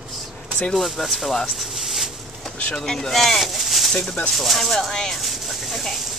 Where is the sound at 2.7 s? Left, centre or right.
Centre.